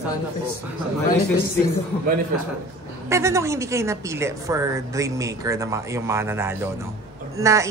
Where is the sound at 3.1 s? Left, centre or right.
Centre.